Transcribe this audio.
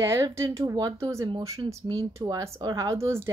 Delved into what those emotions mean to us or how those